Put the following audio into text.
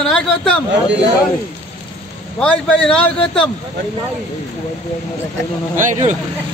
నాయకత్వం, వాజ్పేయి నాయకత్వం.